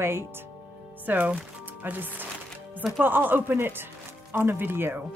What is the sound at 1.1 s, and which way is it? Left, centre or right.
Speech, right.